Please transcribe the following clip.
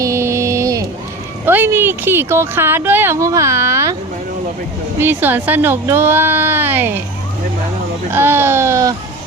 เอ้ย มีขี่โกคาร์ทด้วยอ่ะภูผา มีสวนสนุกด้วย เออ